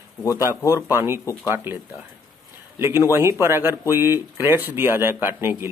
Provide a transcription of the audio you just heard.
गोताखोर पानी को काट लेता है, लेकिन वहीं पर अगर कोई क्रेट्स दिया जाए काटने के।